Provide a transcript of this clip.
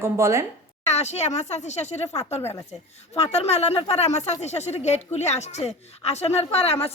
বলেন, আসি আমার চাচি শাশুড়ি পাথর মেলাছে। পাথর মেলানোর পর আমার চাচি শাশুড়ি গেট খুলে আসছে। আসানোর পর আমার